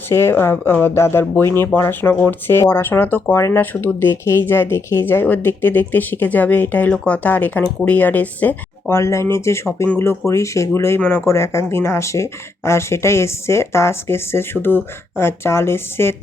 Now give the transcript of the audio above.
সে দাদার বই নিয়ে পড়াশোনা করছে। পড়াশোনা তো করে না, শুধু দেখেই যায় দেখেই যায়, ও দেখতে দেখতে শিখে যাবে, এটা হলো কথা। আর এখানে কুরিয়ার এসছে। অনলাইনে যে শপিংগুলো করি সেগুলোই মনে করো এক একদিন আসে, আর সেটাই এসছে। তা আজকে এসছে শুধু চাল এসছে।